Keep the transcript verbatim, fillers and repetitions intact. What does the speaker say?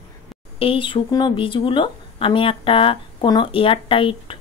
এই শুকনো বীজগুলো আমি একটা কোনো এয়ারটাইট।